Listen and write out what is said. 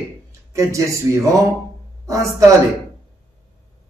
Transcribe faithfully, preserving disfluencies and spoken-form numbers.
كدير suivant، installer.